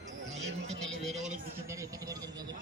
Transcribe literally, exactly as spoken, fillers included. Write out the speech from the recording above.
ఖాళీగా ఉంటే మళ్ళీ వేరే వాళ్ళు కూర్చుంటారు, ఇబ్బంది పడతారు కాబట్టి.